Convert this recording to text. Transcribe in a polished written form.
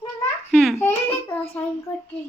হুম। Sign করতে।